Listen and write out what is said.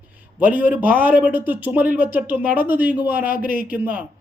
വലിയൊരു ഭാരമെടുത്ത് ചുമലിൽ വെച്ചിട്ട് നടന്നു നീങ്ങുവാൻ ആഗ്രഹിക്കുന്ന.